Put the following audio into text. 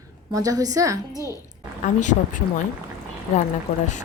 মজা হয়েছে? জি। আমি সব সময় রান্না করার।